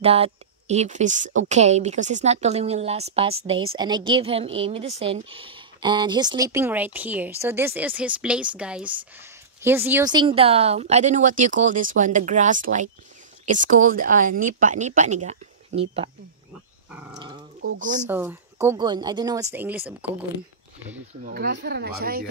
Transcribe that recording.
That if he's okay, because he's not feeling well last past days, and I give him a medicine and he's sleeping right here. So this is his place, guys. He's using the, I don't know what you call this one, the grass, like it's called nipa. Nipa niga? Nipa. Kugon. So, kugon. I don't know what's the English of kugon. Grass ra na siya.